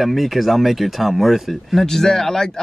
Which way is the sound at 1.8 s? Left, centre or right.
Centre.